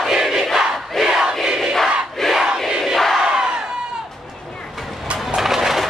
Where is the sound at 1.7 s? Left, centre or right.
Centre.